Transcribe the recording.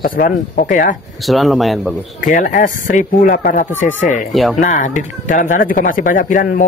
Keseluruhan oke ya. Keseluruhan lumayan bagus. GLS 1800 cc. Ya. Nah, di dalam sana juga masih banyak pilihan.